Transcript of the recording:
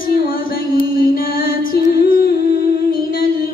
وبينات من.